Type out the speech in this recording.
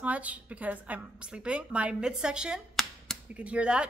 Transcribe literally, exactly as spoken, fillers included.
Much because I'm sleeping. My midsection, you can hear that.